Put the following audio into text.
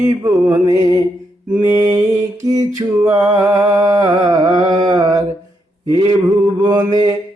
জীবনে নেই কিছু আর, এ ভুবনে।